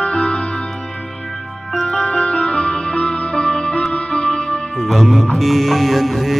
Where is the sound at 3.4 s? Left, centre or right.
Centre.